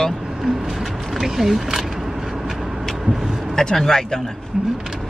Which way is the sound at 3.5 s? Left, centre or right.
Centre.